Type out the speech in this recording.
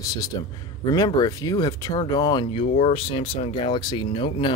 System. Remember, if you have turned on your Samsung Galaxy Note9